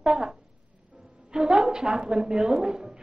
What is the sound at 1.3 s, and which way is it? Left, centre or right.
A woman's voice, right.